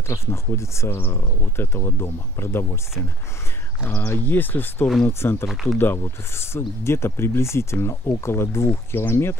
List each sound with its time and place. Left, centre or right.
0.1 s speech: left
5.2 s speech: left
5.5 s speech: centre
5.8 s speech: left